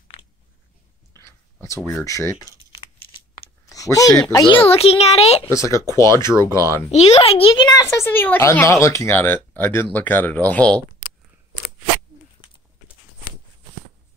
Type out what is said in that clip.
That's a weird shape. What shape is that? Are you looking at it? It's like a quadrogon. You're not supposed to be looking at it. I'm not looking at it. I didn't look at it at all.